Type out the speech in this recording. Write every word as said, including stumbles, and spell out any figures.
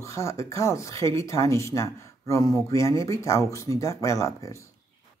ქალს ხელით ანიშნა, რომ მოგვიანებით აუხსნიდა ყველაფერს.